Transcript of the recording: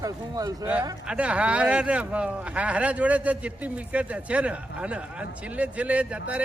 કશું મળશે? અને હારા જોડે તો જેટલી મિલકત છે ને, અને છેલ્લે છેલ્લે જતા.